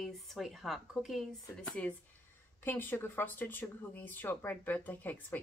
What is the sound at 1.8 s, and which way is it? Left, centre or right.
Speech, left.